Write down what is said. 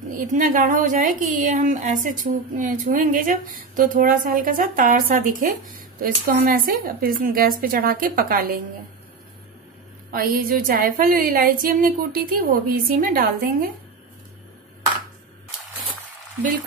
इतना गाढ़ा हो जाए कि ये हम ऐसे छुएंगे जब तो थोड़ा सा हल्का सा तार सा दिखे, तो इसको हम ऐसे गैस पे चढ़ा के पका लेंगे। और ये जो जायफल और इलायची हमने कूटी थी वो भी इसी में डाल देंगे। बिल्कुल।